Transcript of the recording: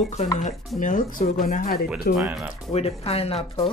Coconut milk, so we're gonna add it to with the pineapple.